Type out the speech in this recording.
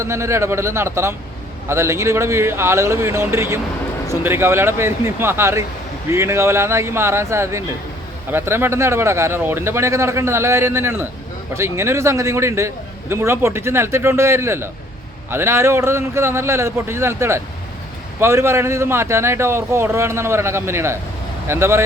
തന്നെ ഒരു ഇടപെടൽ നടത്തണം. അതല്ലെങ്കിൽ ഇവിടെ ആളുകൾ വീണുകൊണ്ടിരിക്കും. സുന്ദരി കവലയുടെ പേര് ഇനി മാറി വീണ് കവലാന്നാക്കി മാറാൻ സാധ്യതയുണ്ട്. അപ്പോൾ എത്രയും പെട്ടെന്ന് ഇടപെടാം. കാരണം റോഡിന്റെ പണിയൊക്കെ നടക്കുന്നുണ്ട്, നല്ല കാര്യം തന്നെയാണ്. പക്ഷേ ഇങ്ങനെ ഒരു സംഗതിയും കൂടി ഉണ്ട്. ഇത് മുഴുവൻ പൊട്ടിച്ച് നിലത്തിട്ടുകൊണ്ട് കാര്യമില്ലല്ലോ. അതിനാരും ഓർഡർ നിങ്ങൾക്ക് തന്നിട്ടില്ലല്ലോ അത് പൊട്ടിച്ച് നിലത്തിടാൻ. അപ്പോൾ അവർ പറയണത് ഇത് മാറ്റാനായിട്ട് അവർക്ക് ഓർഡർ വേണമെന്നാണ് പറയുന്നത് കമ്പനിയുടെ. എന്താ പറയുക?